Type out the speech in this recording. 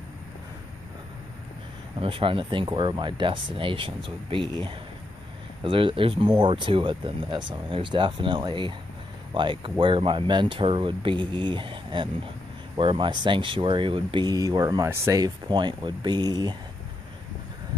I'm just trying to think where my destinations would be. Because there's more to it than this. I mean, there's definitely like where my mentor would be and where my sanctuary would be, where my save point would be.